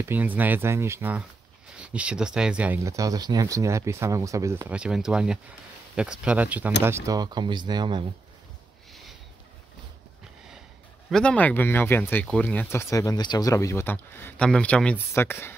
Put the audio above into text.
Pieniędzy na jedzenie niż się dostaje z jajek, dlatego też nie wiem, czy nie lepiej samemu sobie zostawiać, ewentualnie jak sprzedać czy tam dać, to komuś znajomemu. Wiadomo, jakbym miał więcej kur, nie? Co sobie będę chciał zrobić, bo tam bym chciał mieć tak.